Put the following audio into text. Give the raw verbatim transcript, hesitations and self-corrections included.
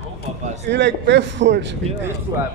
You like barefoot. Yeah.